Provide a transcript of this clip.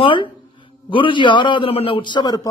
குருஜி ஆராதனை பண்ண உற்சவர்.